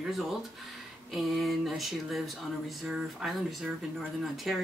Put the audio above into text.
Years old, and she lives on a reserve, island reserve in northern Ontario.